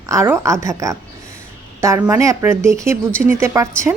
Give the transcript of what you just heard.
আরও আধা কাপ। তার মানে আপনারা দেখে বুঝে নিতে পারছেন।